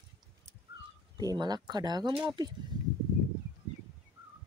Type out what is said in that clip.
තේ මලක් කඩාගමු අපි.